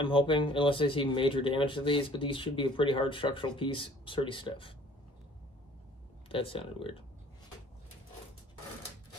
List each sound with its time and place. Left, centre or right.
0.0 s speech: centre
6.2 s speech: centre